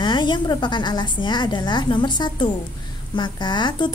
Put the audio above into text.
Yang merupakan alasnya adalah nomor 1. Maka tutup.